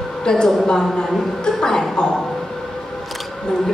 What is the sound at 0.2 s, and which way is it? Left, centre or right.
A woman's voice, left.